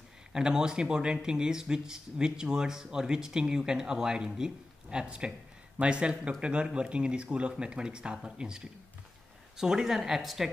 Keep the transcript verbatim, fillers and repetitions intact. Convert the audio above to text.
And the most important thing is which, which words or which thing you can avoid in the abstract. Myself, Doctor Garg, working in the School of Mathematics, Thapar Institute. So what is an abstract?